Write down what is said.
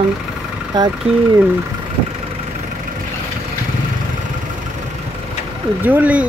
Aquí Yuli.